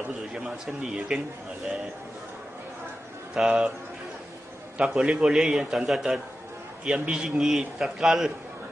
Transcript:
རྡོ་རྗེ་མ་སེམས་ནི་ཡོད་མཁན་ཨ་ལེ། ད་གོ་ལེ་གོ་ལེ་ཡིན་ད་ཡམ་བི་ཞིག་ནི་ཏད་ཀལ།